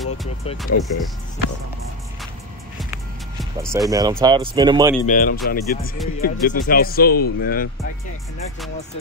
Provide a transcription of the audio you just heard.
Look real quick. Okay. About to say, man, I'm tired of spending money, man. I'm trying to get this house sold, man. I can't connect unless.